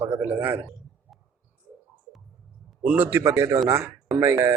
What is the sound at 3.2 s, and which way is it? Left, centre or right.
Speech, right.